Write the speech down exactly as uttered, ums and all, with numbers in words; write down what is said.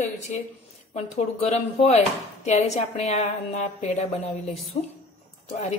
રહ્યું છે, પણ થોડું ગરમ હોય ત્યારે જ આપણે આના પેડા બનાવી લઈશું. તો આ રીતે.